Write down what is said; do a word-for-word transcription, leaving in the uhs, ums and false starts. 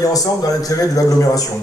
Ensemble dans l'intérêt de l'agglomération.